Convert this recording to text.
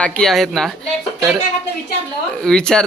काकी आहेत ना, तर विचार.